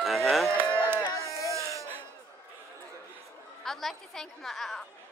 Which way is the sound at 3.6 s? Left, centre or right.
Centre.